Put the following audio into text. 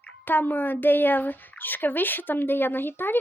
Там, де я трішки вище, там, де я на гітарі.